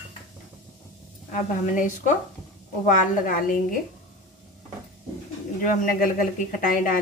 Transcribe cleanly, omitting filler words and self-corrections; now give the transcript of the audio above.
अब हमने इसको उबाल लगा लेंगे। जो हमने गलगल की खटाई डाली।